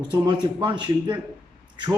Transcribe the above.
Otomatikman şimdi çok.